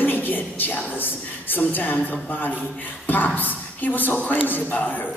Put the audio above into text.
Really get jealous sometimes of Bonnie Pops. He was so crazy about her.